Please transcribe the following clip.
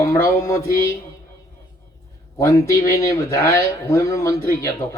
ગામડાઓમાંથી કોંતીભાઈને બધાએ, હું એમનો મંત્રી કહેતો.